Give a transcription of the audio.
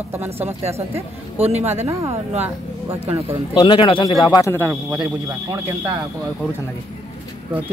ଭକ୍ତମାନେ ସମସ୍ତେ ଆସନ୍ତି, ପୂର୍ଣ୍ଣିମା ଦିନ ନୂଆ ଭକ୍ଷଣ କରନ୍ତି। ଅନ୍ୟ ଜଣେ ଅଛନ୍ତି, ବାବା ଅଛନ୍ତି, ତାଙ୍କୁ ପଚାରି ବୁଝିବା କ'ଣ କେନ୍ତା କରୁଛନ୍ ଆଜି। ପ୍ରତି।